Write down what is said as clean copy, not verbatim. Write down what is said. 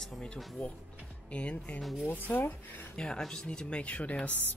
For me to walk in and water. Yeah, I just need to make sure they are.